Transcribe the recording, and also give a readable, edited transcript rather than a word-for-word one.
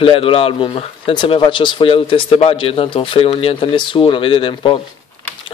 Completo l'album, senza me faccio sfogliare tutte queste pagine, tanto non fregano niente a nessuno, vedete un po'.